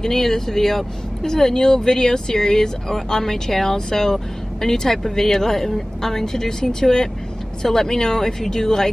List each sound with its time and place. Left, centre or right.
0.0 s speech: centre
1.2 s speech: centre